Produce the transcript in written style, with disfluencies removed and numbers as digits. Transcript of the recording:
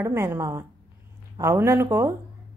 మేనమామ. అవుననుకో.